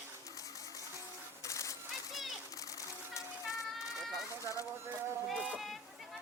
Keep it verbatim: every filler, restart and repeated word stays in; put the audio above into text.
화이팅! 감사합니다. 네, 방송 잘하고 오세요. 네.